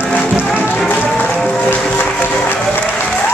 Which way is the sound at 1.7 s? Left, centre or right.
Left.